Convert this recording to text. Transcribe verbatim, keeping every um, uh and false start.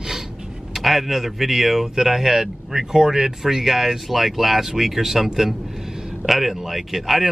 I had another video that I had recorded for you guys like last week or something. I didn't like it. I didn't.